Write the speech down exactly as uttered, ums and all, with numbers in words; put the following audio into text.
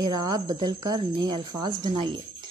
इराब बदल कर नए अल्फाज बनाइए।